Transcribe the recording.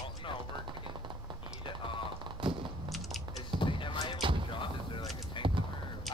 No, we're Am I able to drop? Is there like a tank somewhere?